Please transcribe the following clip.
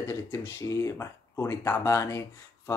تقدري تمشي، رح تكوني تعبانة.